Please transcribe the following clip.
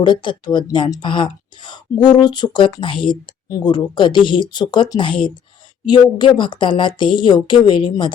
तत्वज्ञान पहा. गुरु चुकत नाहीत. गुरु कधीही चुकत नाहीत. योग्य भक्ताला ते योग्य वेळी मदत.